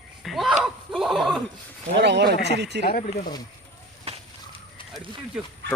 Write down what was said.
ഇച്ചിരി ഇച്ചിരി. അടുപ്പിച്ച് പിടിച്ചോ.